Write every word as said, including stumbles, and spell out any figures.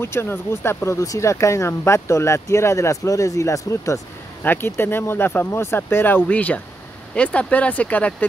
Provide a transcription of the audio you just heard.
Mucho nos gusta producir acá en Ambato, la tierra de las flores y las frutas. Aquí tenemos la famosa pera uvilla. Esta pera se caracteriza.